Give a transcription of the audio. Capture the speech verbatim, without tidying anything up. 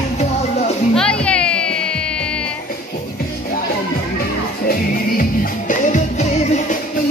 Oh yeah! Baby, baby.